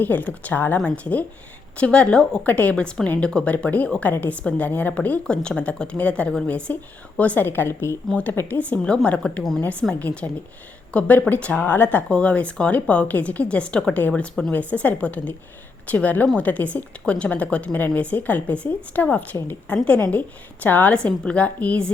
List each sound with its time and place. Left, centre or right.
0.0 s a woman's voice: left
0.8 s a woman's voice: centre
14.1 s speech: centre
14.5 s a woman's voice: centre